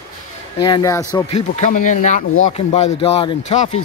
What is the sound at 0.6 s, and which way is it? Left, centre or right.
Speech, centre.